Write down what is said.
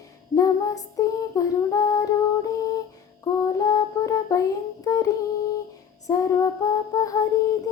ನಮಸ್ತೆ ಗರುಡಾರೂಢೆ ಕೋಲಾಪುರ ಭಯಂಕರಿ ಸರ್ವಪಾಪಹರಿ.